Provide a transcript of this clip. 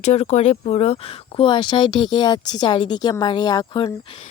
জোর করে পুরো কুয়াশায় ঢেকে যাচ্ছে চারিদিকে, মানে এখন।